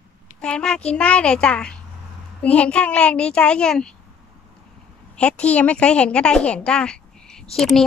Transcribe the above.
แฟนมากินได้เลยจ้ะ เพิ่งเห็นครั้งแรกดีใจเช่น เห็ดที่ยังไม่เคยเห็นก็ได้เห็นจ้ะ คลิปนี้